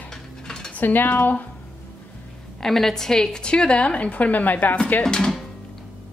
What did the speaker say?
So now I'm gonna take two of them and put them in my basket.